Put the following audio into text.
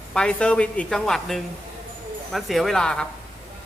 ไป service อีกจังหวัดหนึ่ง มันเสียเวลาครับ